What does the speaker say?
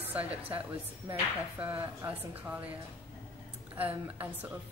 I looked at was Mary Claire Furr, Alison Carlier, and sort of